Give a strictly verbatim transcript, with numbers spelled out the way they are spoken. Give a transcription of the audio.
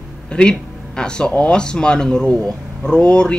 Read អក្សរ R ស្មើនឹង rho rho។